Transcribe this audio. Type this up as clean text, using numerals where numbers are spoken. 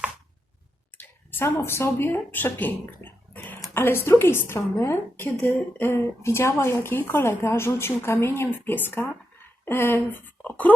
Samo w sobie przepiękne. Ale z drugiej strony, kiedy widziała, jak jej kolega rzucił kamieniem w pieska, w